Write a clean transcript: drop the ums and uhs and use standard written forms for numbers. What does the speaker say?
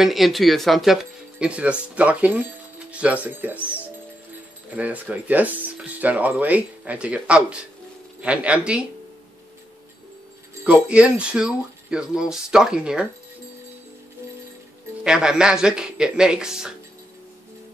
Into your thumb tip, into the stocking, just like this. And then just go like this, push it down all the way, and take it out. Hand empty. Go into your little stocking here, and by magic, it makes.